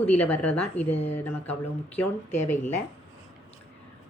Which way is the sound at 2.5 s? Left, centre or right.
Centre.